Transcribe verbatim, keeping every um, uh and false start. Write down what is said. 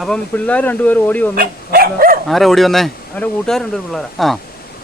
അപ്പം പിള്ളേർ രണ്ടുപേരും ഓടി വന്നു. ആരാ ഓടി വന്നേ? അവന്റെ കൂട്ടുകാർ രണ്ടുപേർ പിള്ളേരാ. ആ.